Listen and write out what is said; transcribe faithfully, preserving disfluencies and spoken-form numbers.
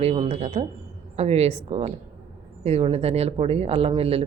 ఉంది కదా, అవి వేసుకోవాలి. ఇదిగోండి ధనియాల పొడి, అల్లం వెల్లుల్లి.